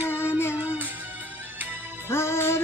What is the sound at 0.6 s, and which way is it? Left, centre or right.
Music, right.